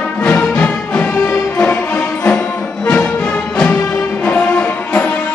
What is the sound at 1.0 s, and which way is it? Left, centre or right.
Music, left.